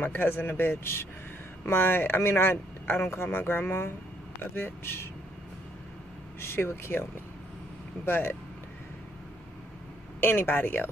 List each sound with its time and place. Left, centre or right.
0.0 s speech: left
6.4 s speech: left
10.2 s speech: left